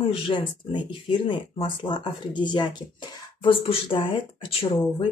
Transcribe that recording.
Женственные эфирные масла афродизиаки. Возбуждает, очаровывает.